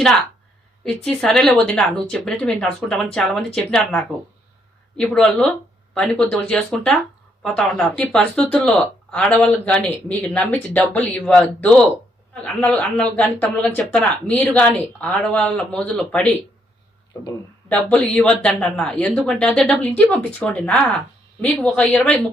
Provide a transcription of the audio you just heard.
ఇచ్చి సరేలే వదినా నువ్వు చెప్పినట్టు మేము నడుచుకుంటామని చాలా మంది చెప్పినారు నాకు. ఇప్పుడు వాళ్ళు పని కొద్ది వాళ్ళు చేసుకుంటా పోతా ఉన్నారు. ఈ పరిస్థితుల్లో ఆడవాళ్ళకి కానీ మీకు నమ్మించి డబ్బులు ఇవ్వద్దు. అన్నలు కానీ తమ్ముళ్ళు కానీ చెప్తానా, మీరు కానీ ఆడవాళ్ళ మోజుల్లో పడి డబ్బులు ఇవ్వద్దండి అన్న. ఎందుకంటే అదే డబ్బులు ఇంటికి పంపించుకోండి నా. మీకు ఒక 20